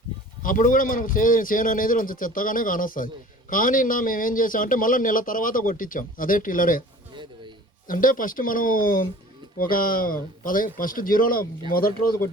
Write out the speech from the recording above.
అప్పుడు కూడా మనకు చేను అనేది కొంచెం చెత్తగానే కానొస్తుంది. కానీ మేమేం చేసామంటే మళ్ళీ నెల తర్వాత కొట్టించాం అదే టిల్లరే. అంటే ఫస్ట్ మనం ఒక ఫస్ట్ జీరోలో మొదటి రోజు.